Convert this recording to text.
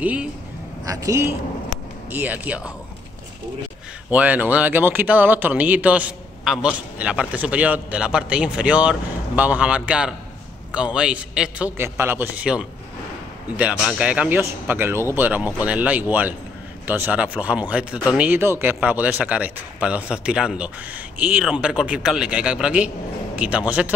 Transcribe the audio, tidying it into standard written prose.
Aquí, aquí y aquí abajo. Bueno, una vez que hemos quitado los tornillitos, ambos, de la parte superior, de la parte inferior, vamos a marcar, como veis, esto, que es para la posición de la palanca de cambios, para que luego podamos ponerla igual. Entonces ahora aflojamos este tornillito, que es para poder sacar esto, para no estar tirando y romper cualquier cable que haya por aquí. Quitamos esto.